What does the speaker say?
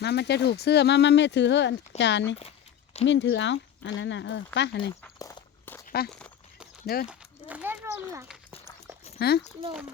มา มันจะถูกเสื้อ มา มา แม่ถือเถอะจานนี่ มิ้นถือเอา อันนั้นน่ะ เออ ไป อันนี้ ไป เดิน ได้ลมเหรอ ฮะ ลม